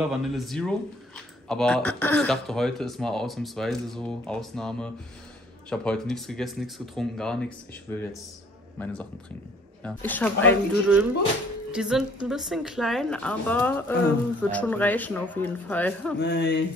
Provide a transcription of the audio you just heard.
Vanille Zero. Aber ich dachte, heute ist mal ausnahmsweise so Ausnahme. Ich habe heute nichts gegessen, nichts getrunken, gar nichts. Ich will jetzt meine Sachen trinken. Ja. Ich habe einen Dürüm. Die sind ein bisschen klein, aber wird schon reichen auf jeden Fall. Nee.